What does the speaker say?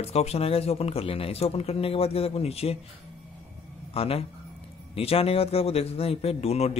का ऑप्शन आएगा, इसे ओपन कर लेना है। इसे ओपन करने के बाद आपको नीचे आना है। नीचे आने के बाद आपको देख सकते हैं यहाँ पे do not.